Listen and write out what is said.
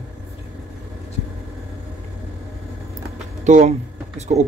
तो हम इसको।